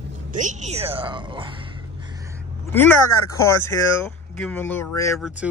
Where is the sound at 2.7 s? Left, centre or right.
Centre.